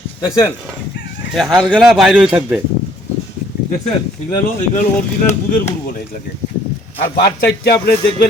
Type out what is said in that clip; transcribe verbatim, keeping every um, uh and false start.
দেখছেন, এই হাড়গেলা বাইরে হয়ে থাকবে, দেখছেন? এগুলো হলো এগুলো হলো অরিজিনাল দুধের গরু বলে এগুলাকে। আর বার চারটে আপনি দেখবেন।